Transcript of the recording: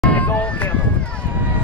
Nicole Campbell.